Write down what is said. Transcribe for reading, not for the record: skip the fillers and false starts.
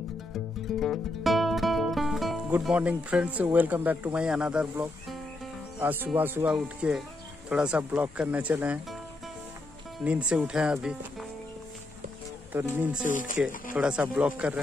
Good morning friends, welcome back to my another blog. आज सुबह सुबह उठ के थोड़ा सा ब्लॉग करने चले हैं। नींद से उठे हैं अभी, तो नींद से उठ के थोड़ा सा ब्लॉग कर रहे हैं।